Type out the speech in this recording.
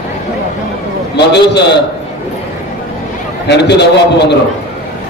ಮರುದಿವಸ ಹೆಂಡತಿ ಅವ್ವ ಅಪ್ಪ ಬಂದರು.